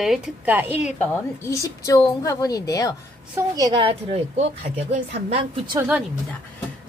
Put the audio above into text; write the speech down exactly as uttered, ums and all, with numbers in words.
특가 일 번 이십 종 화분인데요. 스무 개가 들어있고 가격은 삼만 구천 원입니다.